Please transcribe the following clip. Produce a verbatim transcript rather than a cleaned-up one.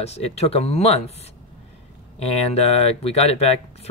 It took a month, and uh, we got it back.